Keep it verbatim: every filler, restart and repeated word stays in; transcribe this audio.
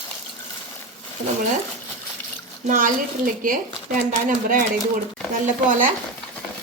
നമ്മൾ നാല് ലിറ്ററിലേക്ക് രണ്ടാം നമ്പർ ആഡ് ചെയ്ത് കൊടുക്കും. നല്ല പോലെ.